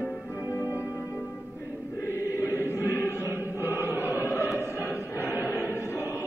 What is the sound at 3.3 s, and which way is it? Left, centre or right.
Music, right.